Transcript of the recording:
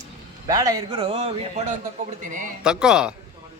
ಬೇಡ ಇರ್ಗುರು, ಫೋಟೋ ಅಂತ ತಕ್ಕೊಬಿಡ್ತೀನಿ. ತಕ್ಕೋ.